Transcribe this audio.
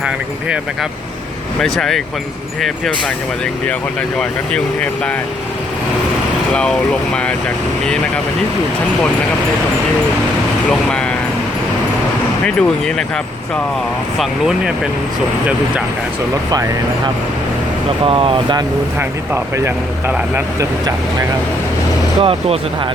ทางในกรุงเทพนะครับ ไม่ใช่คนกรุงเทพเที่ยวต่างจังหวัดอย่างเดียว คนต่างจังหวัดก็เที่ยวกรุงเทพได้ เราลงมาจากตรงนี้นะครับ อันนี้อยู่ชั้นบนนะครับในตรงที่ ลงมา ให้ดูอย่างนี้นะครับ ก็ฝั่งนู้นเนี่ยเป็นสวนจตุจักรสวนรถไฟนะครับ แล้วก็ด้านนู้นทางที่ต่อไปยังตลาดนัดจตุจักรนะครับ ก็ตัวสถา